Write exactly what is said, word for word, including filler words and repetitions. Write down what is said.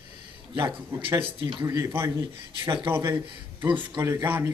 Jak uczestnik drugiej wojny światowej, tu z kolegami.